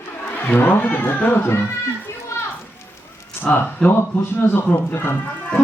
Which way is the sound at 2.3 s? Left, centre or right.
Left.